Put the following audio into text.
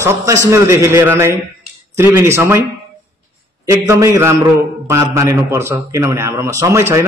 27 माइलदेखि लिएर नै त्रिवेणीसम्मै एकदमै राम्रो बाँध बानिनुपर्छ, किनभने हाम्रोमा समय छैन।